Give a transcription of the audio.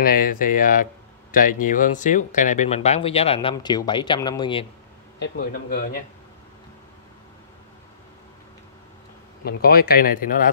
Này thì trầy nhiều hơn xíu. Cây này bên mình bán với giá là 5.750.000, S10 5G nha. Mình có cái cây này thì nó đã.